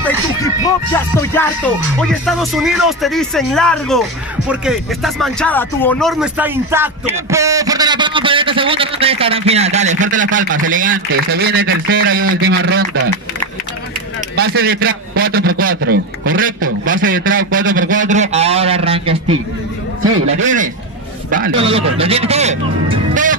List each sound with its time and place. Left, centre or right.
0.9 s music: centre
4.5 s speech: centre; by 13.1 s right
14.3 s speech: right
20.0 s a man's voice: right
20.4 s speech: right